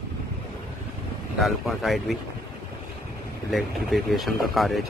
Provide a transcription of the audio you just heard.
Lalkuan side भी electrification का कार्य।